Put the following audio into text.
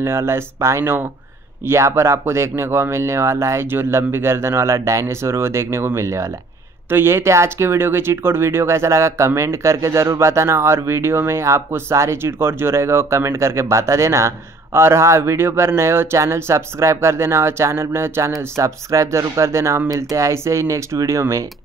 वाला है स्पाइनो, यहाँ पर आपको देखने को मिलने वाला है जो लंबी गर्दन वाला डायनासोर वो देखने को मिलने वाला है। तो ये थे आज के वीडियो के cheat code. Video कैसा लगा कमेंट करके ज़रूर बताना और वीडियो में आपको सारे चीट कोड जो रहेगा वो कमेंट करके बता देना। और हाँ, वीडियो पर नए हो चैनल सब्सक्राइब कर देना और चैनल पर नए हो चैनल सब्सक्राइब जरूर कर देना। हम मिलते हैं ऐसे ही नेक्स्ट वीडियो में।